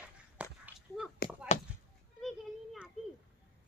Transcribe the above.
भी खेलनी नहीं आती।